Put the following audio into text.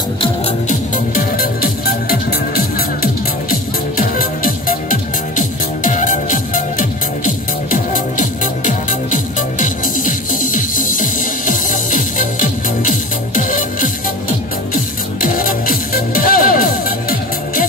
(no speech)